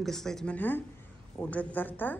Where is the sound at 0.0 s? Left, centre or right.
Centre.